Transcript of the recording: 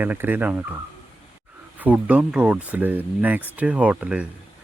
ചേലക്കരയിലാണ് കേട്ടോ. Food on റോഡ്സിൽ next hotel.